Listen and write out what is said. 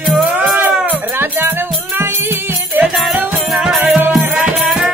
రాజ్యాలు ఉన్నాయి, దేశాలు ఉన్నాయి.